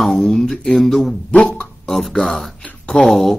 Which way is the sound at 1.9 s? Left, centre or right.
Centre.